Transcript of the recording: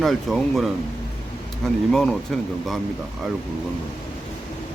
알 좋은 거는 한 25,000원 정도 합니다. 알 굵은 거.